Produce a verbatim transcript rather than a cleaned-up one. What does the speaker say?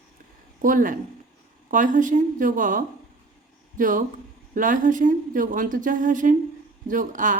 কল্যাণ, কয় হোসেন যোগ অ যোগ লয় হোসেন যোগ অন্তর্জয় হোসেন যোগ আ।